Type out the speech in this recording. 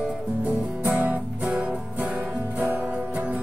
(no speech)